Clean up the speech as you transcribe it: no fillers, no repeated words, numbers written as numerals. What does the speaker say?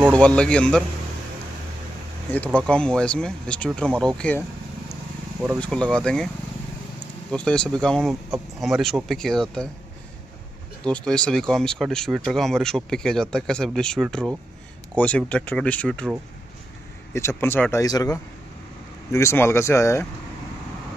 Load वाल लगी अंदर, ये थोड़ा काम हुआ है इसमें। डिस्ट्रीब्यूटर हमारा ओके है और अब इसको लगा देंगे। दोस्तों ये सभी काम हम अब हमारी शॉप पे किया जाता है। दोस्तों ये सभी काम इसका डिस्ट्रीब्यूटर का हमारे शॉप पे किया जाता है। कैसा भी डिस्ट्रीब्यूटर हो, कोई से भी ट्रैक्टर का डिस्ट्रीब्यूटर हो। ये 5660 आई सर का, जो कि समालका से आया है।